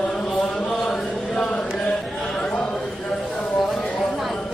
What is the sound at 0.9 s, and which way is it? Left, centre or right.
Chant, left.